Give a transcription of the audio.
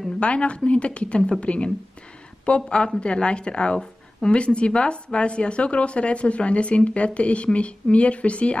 Weihnachten hinter Gittern verbringen. Bob atmete erleichtert auf. Und wissen Sie was? Weil Sie ja so große Rätselfreunde sind, werde ich mir für Sie